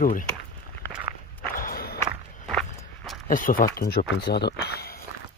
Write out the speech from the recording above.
Errore. E sto fatto non ci ho pensato.